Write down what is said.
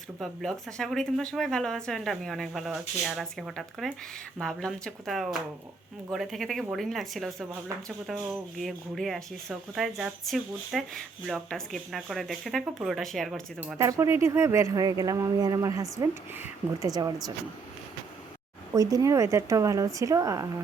রূপা blogs. আশা করি তোমরা সবাই ভালো আছো অ্যান্ড আমি অনেক ভালো আছি। আর আজকে হঠাৎ করে ভাবলাম যে কোথাও ঘরে থেকে থেকে বোরিং লাগছিল, সো ভাবলাম যে কোথাও গিয়ে ঘুরে আসি। সো কোথায় যাচ্ছি ঘুরতে, ব্লগটা স্কিপ না করে দেখতে থাকো, পুরোটা শেয়ার করছি তোমাদের। তারপর রেডি হয়ে বের হয়ে গেলাম আমি আর আমার হাজব্যান্ড ঘুরতে যাওয়ার জন্য। ওই দিনের ওয়েদারটাও ভালো ছিল। আর